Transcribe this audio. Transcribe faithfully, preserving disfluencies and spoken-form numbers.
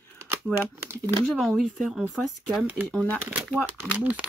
Voilà. Et du coup, j'avais envie de faire en face cam. Et on a trois boosters.